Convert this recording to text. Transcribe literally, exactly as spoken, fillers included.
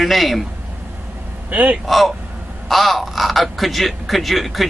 Your name? Hey. Oh, oh, uh, could you, could you, could